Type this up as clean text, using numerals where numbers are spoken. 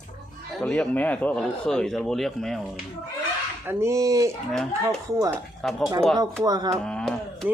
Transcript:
ก็เรียกแม่ตัวกับลูกเคยจะบ่เรียกแม่เลย อันนี้ เนี่ย ข้าวคั่ว ตำข้าวคั่ว ตำข้าวคั่วครับ อ๋อ